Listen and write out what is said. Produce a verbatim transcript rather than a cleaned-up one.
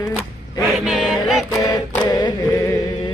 M R K T.